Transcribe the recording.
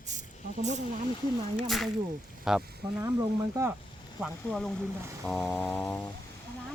พอสมมติว่าน้ำมันขึ้นมาเงี้ยมันจะอยู่ ครับ พอน้ำลงมันก็ฝังตัวลงดินไป อ๋อ พอน้ำ